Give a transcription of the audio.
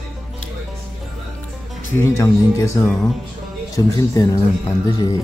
주인장님께서 점심때는 반드시